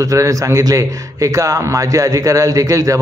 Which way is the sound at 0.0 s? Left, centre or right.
Right.